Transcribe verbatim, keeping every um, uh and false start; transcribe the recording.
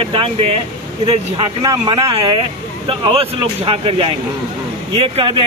टांग दें, इधर झांकना मना है तो अवश्य लोग झांक कर जाएंगे। ये कह दें।